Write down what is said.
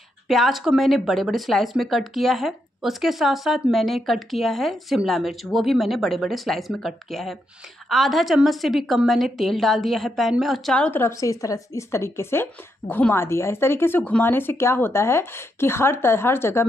प्याज को मैंने बड़े बड़े स्लाइस में कट किया है। उसके साथ साथ मैंने कट किया है शिमला मिर्च, वो भी मैंने बड़े बड़े स्लाइस में कट किया है। आधा चम्मच से भी कम मैंने तेल डाल दिया है पैन में और चारों तरफ से इस तरीके से घुमा दिया। इस तरीके से घुमाने से क्या होता है कि हर जगह।